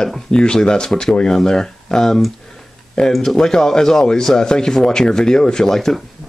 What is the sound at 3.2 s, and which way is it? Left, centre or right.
Speech, centre.